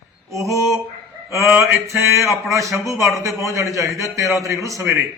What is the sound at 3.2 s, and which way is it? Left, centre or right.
A man's voice, right.